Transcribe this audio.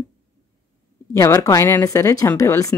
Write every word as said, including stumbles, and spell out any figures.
ఎవరి కాయిన్ అయినా సరే చంపేవలసింది.